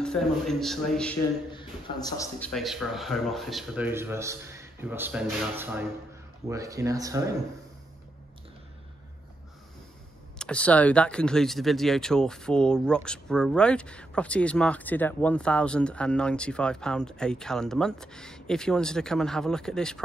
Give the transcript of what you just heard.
Thermal insulation, fantastic space for a home office for those of us who are spending our time working at home. So that concludes the video tour for Roxburgh Road. Property is marketed at £1,095 a calendar month. If you wanted to come and have a look at this